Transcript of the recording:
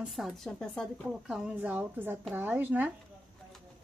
Tinha pensado em colocar uns altos atrás, né?